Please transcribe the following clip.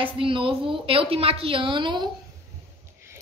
De novo, eu te maquiando.